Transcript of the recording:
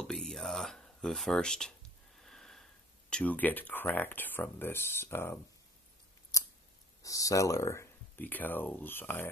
Be the first to get cracked from this seller, because I